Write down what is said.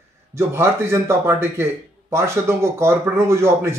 जो भारतीय जनता पार्टी के पार्षदों को, कॉरपोरेटरों को जो आपने।